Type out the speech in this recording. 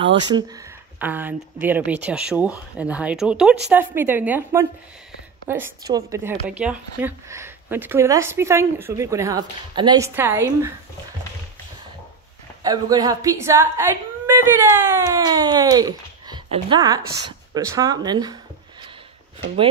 Alison, and they're away to a show in the Hydro. Don't sniff me down there. Come on. Let's show everybody how big you are. Yeah. Want to play with this wee thing? So we're going to have a nice time. And we're going to have pizza and movie night! And that's what's happening for